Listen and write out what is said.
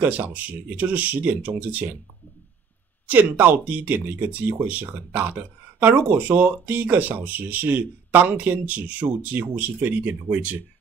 个小时，也就是10点钟之前，见到低点的一个机会是很大的。那如果说第一个小时是当天指数几乎是最低点的位置，